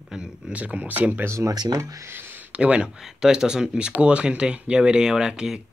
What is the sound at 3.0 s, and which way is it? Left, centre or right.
A man's voice, centre.